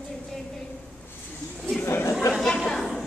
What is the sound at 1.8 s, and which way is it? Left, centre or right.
Chatter, left.